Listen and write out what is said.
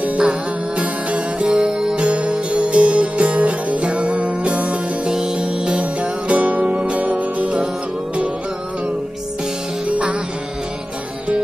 All the lonely ghosts. I heard the